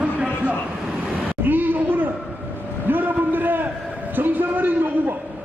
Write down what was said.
함께합시다. 이 요구는 여러분들의 정성 어린 요구고.